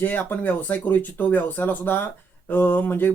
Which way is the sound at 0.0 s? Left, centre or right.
Left.